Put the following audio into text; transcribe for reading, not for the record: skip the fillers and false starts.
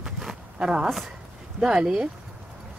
Раз. Далее.